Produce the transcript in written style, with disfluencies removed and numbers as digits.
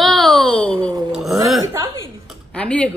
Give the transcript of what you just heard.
Oh! Tá vindo. Amigo.